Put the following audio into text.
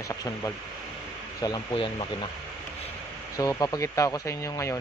Suction valve. Isa lang po yan makina. So papakita ko sa inyo ngayon.